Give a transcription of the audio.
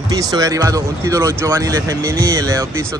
Visto che è arrivato un titolo giovanile femminile, ho visto.